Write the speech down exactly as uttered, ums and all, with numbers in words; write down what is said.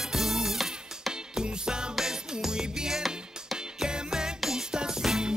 Tú, tú sabes muy bien que me gustas tú.